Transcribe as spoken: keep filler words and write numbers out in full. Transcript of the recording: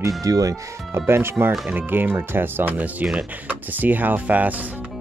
Be doing a benchmark and a gamer test on this unit to see how fast.